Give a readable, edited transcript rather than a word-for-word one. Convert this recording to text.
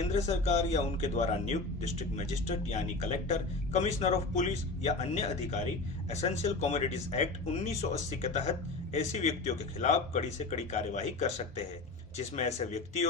केंद्र सरकार या उनके द्वारा नियुक्त डिस्ट्रिक्ट मजिस्ट्रेट यानी collector, commissioner of police या अन्य अधिकारी essential commodities act 1980 के तहत ऐसी व्यक्तियों के खिलाफ कड़ी से कड़ी कार्यवाही कर सकते हैं, जिसमें ऐसे व्यक्तियों।